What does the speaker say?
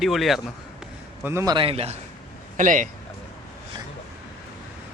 അടിപൊളിയായിരുന്നു, ഒന്നും പറയാനില്ല അല്ലേ?